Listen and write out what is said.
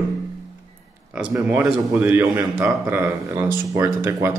As memórias eu poderia aumentar para ela suporta até 4